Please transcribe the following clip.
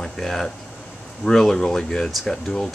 Like that. Really, really good. It's got dual